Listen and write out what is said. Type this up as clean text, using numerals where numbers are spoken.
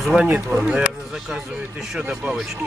Звонит он, наверное, заказывает еще добавочки.